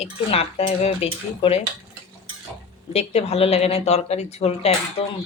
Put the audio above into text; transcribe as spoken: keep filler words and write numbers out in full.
একটু নাড়তে হবে বেশি করে, দেখতে ভালো লাগে না তরকারির ঝোলটা একদম।